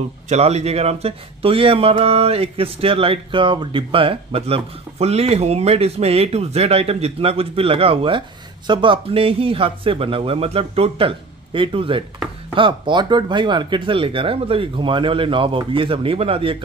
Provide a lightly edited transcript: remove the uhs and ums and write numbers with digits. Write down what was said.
चला लीजिएगा आराम से। तो ये हमारा एक स्टेयर लाइट का डिब्बा है, मतलब फुल्ली होममेड। इसमें A to Z item जितना कुछ भी लगा हुआ है सब अपने ही हाथ से बना हुआ है, मतलब total A to Z। हाँ, पॉट वॉट भाई मार्केट से लेकर आए, मतलब ये घुमाने वाले नॉब अब ये सब नहीं बना दिए।